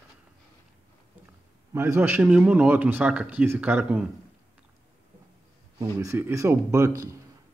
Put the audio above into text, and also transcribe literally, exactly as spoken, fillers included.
Mas eu achei meio monótono, saca? Aqui esse cara com... com esse, esse é o Bucky.